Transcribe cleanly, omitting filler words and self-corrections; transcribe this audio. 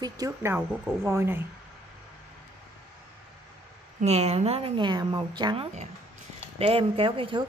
Phía trước đầu của cụ voi này. Ngà nó ngà màu trắng. Để em kéo cái thước.